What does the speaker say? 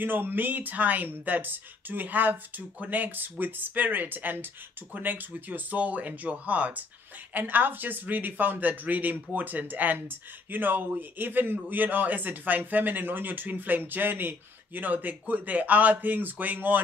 Me time that to have to connect with spirit and to connect with your soul and your heart. And I've just really found that really important. And, even, as a divine feminine on your twin flame journey, there are things going on.